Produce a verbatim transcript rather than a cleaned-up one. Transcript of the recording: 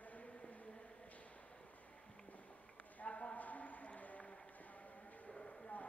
Ja.